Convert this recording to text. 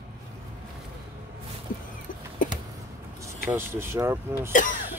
Let's test the sharpness.